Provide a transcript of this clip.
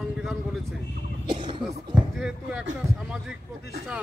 সংবিধান বলেছে। স্কুল যেহেতু একটা সামাজিক প্রতিষ্ঠান।